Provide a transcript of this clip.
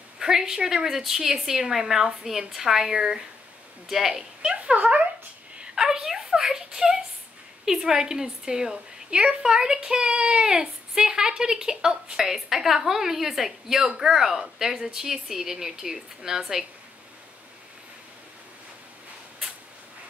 Pretty sure there was a chia seed in my mouth the entire day. You fart? Are you Farticus? He's wagging his tail. You're Farticus! Say hi to the kid. Oh, anyways, I got home and he was like, yo girl, there's a chia seed in your tooth. And I was like,